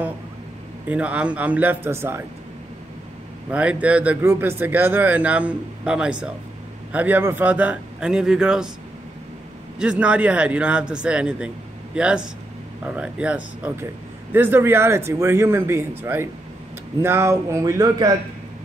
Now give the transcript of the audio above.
I'm left aside. Right? The group is together and I'm by myself. Have you ever felt that? Any of you girls? Just nod your head. You don't have to say anything. Yes? All right. Yes. Okay. This is the reality. We're human beings, right? Now, when we look at